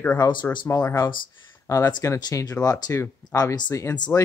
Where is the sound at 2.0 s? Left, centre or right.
Left.